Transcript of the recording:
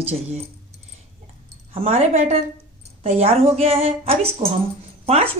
चाहिए। हमारे बैटर तैयार हो गया है। अब इसको हम 5